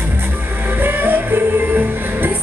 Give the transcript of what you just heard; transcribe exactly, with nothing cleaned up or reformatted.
Baby.